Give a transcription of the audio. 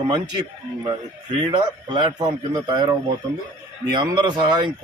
మంచి క్రీడా ప్లాట్ఫామ్ కింద తయారవబోతుంది. మీ అందరి సహాయం.